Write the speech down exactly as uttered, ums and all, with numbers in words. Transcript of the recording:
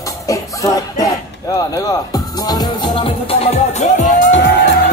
It's like that. 야, 내가 많은 사람한테 까마가.